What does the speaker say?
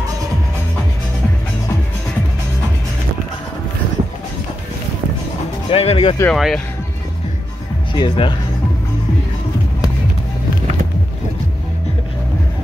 You're not even gonna go through them, are you? She is now.